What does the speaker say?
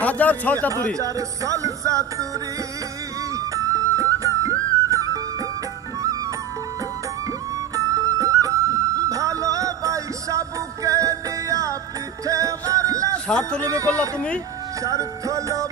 হাজার ছল চাতুরি, ভালোবাসা বুকে নিয়া পিঠে মারলা, স্বার্থ লোভে করলা তুমি, স্বার্থ।